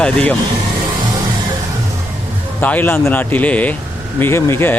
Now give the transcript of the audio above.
அதிகம். தாய்லாந்து நாட்டிலே மிக மிக.